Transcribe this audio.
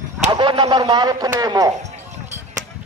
Account number మారుతున్నాయేమో.